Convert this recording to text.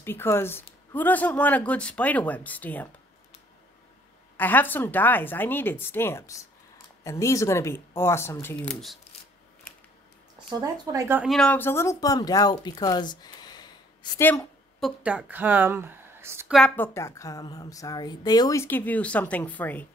Because who doesn't want a good spiderweb stamp? I have some dies. I needed stamps. And these are going to be awesome to use. So that's what I got. And you know, I was a little bummed out because stampbook.com, scrapbook.com, I'm sorry, they always give you something free.